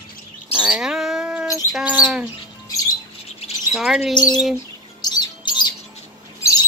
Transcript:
Allá está Charlie.